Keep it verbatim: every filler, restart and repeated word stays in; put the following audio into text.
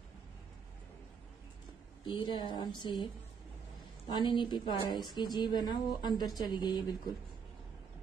P रहा है आराम से, ये पानी नहीं पी पा रहा है, इसकी जीभ है ना वो अंदर चली गई है बिल्कुल।